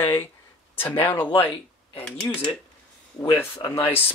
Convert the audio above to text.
To mount a light and use it with a nice